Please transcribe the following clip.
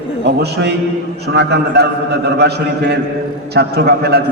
অবশ্যই সোনাকান্দা দারুল হুদা দরবার শরীফের ছাত্র কাফেলা।